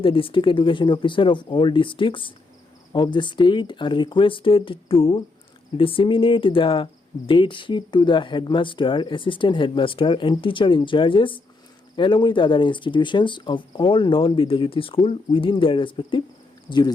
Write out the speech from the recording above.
The district education officer of all districts of the state are requested to disseminate the date sheet to the headmaster, assistant headmaster and teacher in charges along with other institutions of all non-Vidyajyoti school within their respective jurisdiction.